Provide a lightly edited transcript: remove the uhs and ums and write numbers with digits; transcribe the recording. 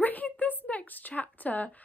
Read this next chapter.